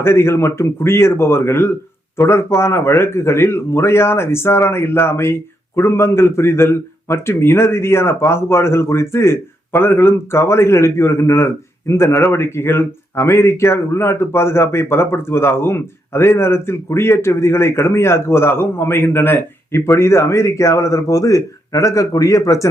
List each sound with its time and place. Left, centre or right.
0.0 s speech: left